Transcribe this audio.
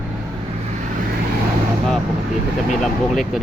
แล้วก็ปกติก็จะมีลำโพงเล็กตัว